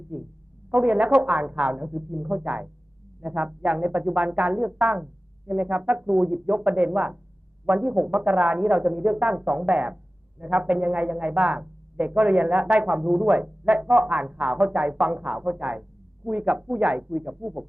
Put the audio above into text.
จริงเขาเรียนแล้วเขาอ่านข่าวหนังสือพิมพ์เข้าใจ นะครับ อย่างในปัจจุบันการเลือกตั้งใช่ไหมครับถ้าครูหยิบยกประเด็นว่า วันที่ 6 มกรานี้เราจะมีเลือกตั้ง2แบบนะครับ เป็นยังไงยังไงบ้าง เด็กก็เรียนและได้ความรู้ด้วย และก็อ่านข่าวเข้าใจ ฟังข่าวเข้าใจ คุยกับผู้ใหญ่คุยกับผู้ปก